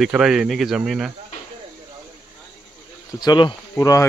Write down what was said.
दिख रहा है ये इन्हीं की ज़मीन है। तो चलो पूरा।